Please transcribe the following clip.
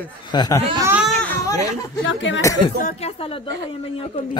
Lo que más me gustó es que hasta los dos habían venido con